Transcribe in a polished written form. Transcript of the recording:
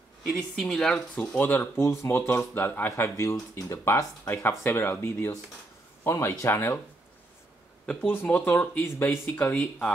It is similar to other pulse motors that I have built in the past. I have several videos on my channel. The pulse motor is basically a